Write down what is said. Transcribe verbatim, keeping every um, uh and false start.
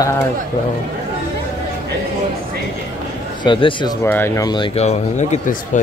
Bro. So this is where I normally go, and look at this place.